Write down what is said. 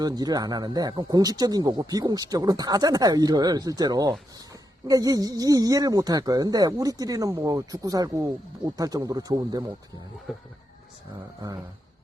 일을 안 하는데 그건 공식적인 거고 비공식적으로 다 하잖아요, 일을 실제로. 그러니까 이게 이해를 못 할 거예요. 근데 우리끼리는 뭐 죽고 살고 못할 정도로 좋은데 뭐 어떻게.